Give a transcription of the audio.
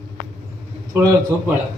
थोडा वेळ झोप बाळा.